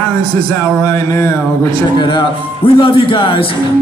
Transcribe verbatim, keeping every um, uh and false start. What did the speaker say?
Silence is out right now. Go check it out. We love you guys.